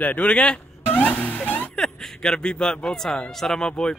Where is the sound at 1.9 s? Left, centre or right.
Centre.